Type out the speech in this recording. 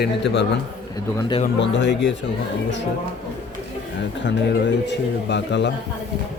নিতে পারবেন। এই দোকানটা এখন বন্ধ হয়ে গিয়েছে অবশ্যই। এখানে রয়েছে বাকালা।